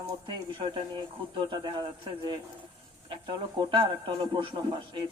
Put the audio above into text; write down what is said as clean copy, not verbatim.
মধ্যে এই বিষয়টা নিয়ে ক্ষুব্ধতা দেখা যাচ্ছে যে একটা হলো কোটা আর একটা হলো প্রশ্ন ফাঁস। এই।